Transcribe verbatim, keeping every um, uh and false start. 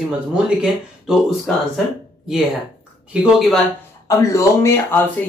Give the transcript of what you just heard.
मजमून लिखें तो उसका आंसर ये है। ठीक होगी बात। अब लॉन्ग में आपसे।